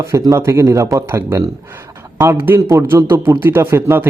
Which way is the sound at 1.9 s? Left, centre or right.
Right.